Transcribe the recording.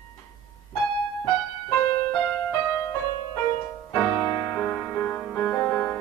(no speech)